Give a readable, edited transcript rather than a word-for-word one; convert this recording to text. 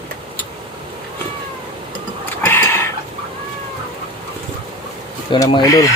Ito na mga idol.